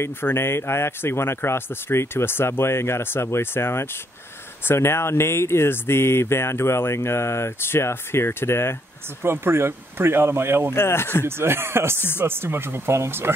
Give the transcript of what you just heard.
Waiting for Nate. I actually went across the street to a Subway and got a Subway sandwich. So now Nate is the van dwelling chef here today. I'm pretty out of my element, you could say. That's too much of a pun, I'm sorry.